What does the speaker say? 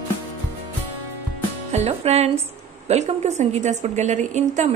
Hello friends, welcome to Sangeetha's Food Gallery in Tamil.